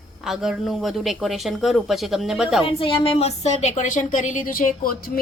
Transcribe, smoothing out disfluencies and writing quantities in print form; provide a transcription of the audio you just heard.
આગળનું બધું ડેકોરેશન કરું પછી તમને બતાવું. ફ્રેન્ડ્સ, અહીંયા મેં મસ્ત ડેકોરેશન કરી લીધું છે. કોથમીર.